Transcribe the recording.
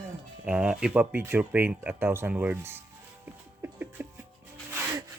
Ipa-picture paint 1,000 words.